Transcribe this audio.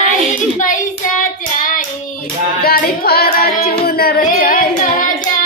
पैसा चाहिए। गाड़ी फॉर्च्यूनर चाहिए।